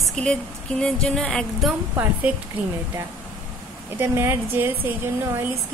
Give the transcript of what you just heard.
স্কিনের জন্য একদম পারফেক্ট ক্রিম এটা। এটা ম্যাট জেল, সেই জন্য অয়েলি।